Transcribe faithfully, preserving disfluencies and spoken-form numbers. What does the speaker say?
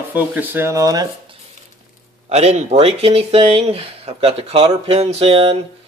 Focus in on it. I didn't break anything. I've got the cotter pins in.